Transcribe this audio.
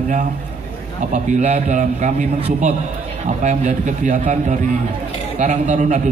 Apabila dalam kami mensupport apa yang menjadi kegiatan dari Karang Taruna.